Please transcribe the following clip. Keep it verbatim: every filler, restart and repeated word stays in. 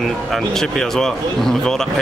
And, and Chippy as well, mm-hmm. with all that.